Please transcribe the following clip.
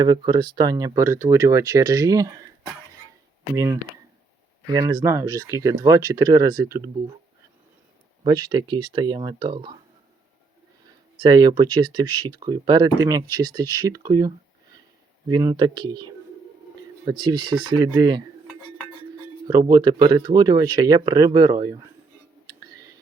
Використання перетворювача ржі. Він, я не знаю вже скільки, два чи три рази тут був. Бачите, який стає метал. Це я його почистив щіткою. Перед тим, як чистити щіткою, він такий. Оці всі сліди роботи перетворювача я прибираю.